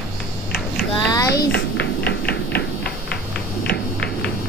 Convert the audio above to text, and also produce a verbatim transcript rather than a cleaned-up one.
Guys.